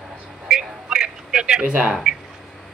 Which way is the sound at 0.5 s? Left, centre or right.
Centre.